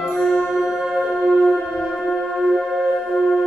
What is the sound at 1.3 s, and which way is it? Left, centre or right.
Singing bowl, centre.